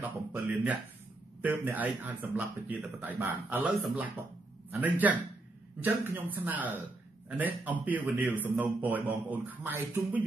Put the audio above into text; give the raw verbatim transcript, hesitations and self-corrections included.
ដប់ប្រាំពីរលាននាក់ ទើបអ្នកឯងអាចសម្លាប់ប្រជាធិបតេយ្យបាន។ ឥឡូវសម្លាប់អានេះអញ្ចឹង។ អញ្ចឹងខ្ញុំស្នើនេះ អំពាវនាវសំណូមពរឲ្យបងប្អូនខ្មែរជុំវិញ